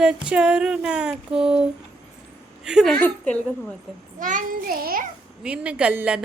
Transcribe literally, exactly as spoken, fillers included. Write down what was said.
తెచ్చారు నాకు. తెలుగు ಮಾತಾಡ್ತೀನಿ. ನಿನ್ನಗಲ್ಲ.